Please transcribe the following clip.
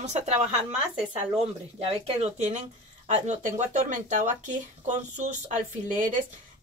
Vamos a trabajar más es al hombre. Ya ve que lo tienen, lo tengo atormentado aquí con sus alfileres.